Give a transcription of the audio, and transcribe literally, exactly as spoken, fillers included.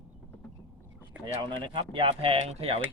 เขย่าหน่อยนะครับ ยาแพงเขย่า